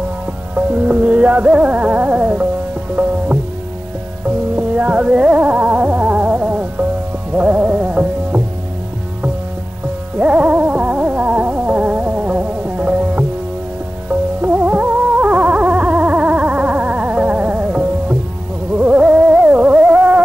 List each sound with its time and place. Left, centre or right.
0.6 s music: centre
4.6 s music: right
10.1 s music: centre
14.4 s music: right